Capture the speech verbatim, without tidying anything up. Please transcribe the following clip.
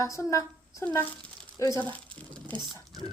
손 놔, 손 놔. 여기 잡아. 됐어.